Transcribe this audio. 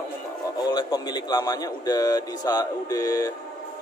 Oleh pemilik lamanya udah.